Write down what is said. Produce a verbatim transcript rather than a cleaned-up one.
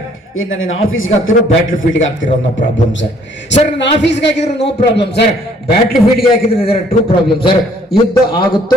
ಏನು ನನ್ನ ಆಫೀಸ್ಗೆ ಹಾಕ್ತಿರೋ, ಬ್ಯಾಟ್ಲ್ ಫೀಲ್ಡ್ಗೆ ಹಾಕ್ತಿರೋ ಅನ್ನೋ problem sir. Sir, ನನ್ನ ಆಫೀಸ್ಗೆ ಹಾಕಿದ್ರೆ no problem sir, battle ಫೀಲ್ಡ್ಗೆ ಹಾಕಿದ್ರೆ true problem sir. ಯುದ್ಧ ಆಗುತ್ತೋ.